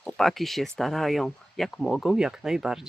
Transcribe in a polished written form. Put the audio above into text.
Chłopaki się starają, jak mogą, jak najbardziej.